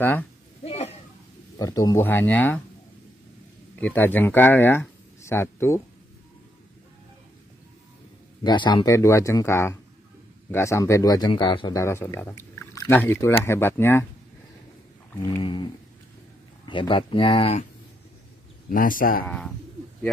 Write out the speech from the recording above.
Pertumbuhannya kita jengkal ya, satu, nggak sampai dua jengkal, nggak sampai dua jengkal saudara-saudara. Nah, itulah hebatnya, hebatnya NASA.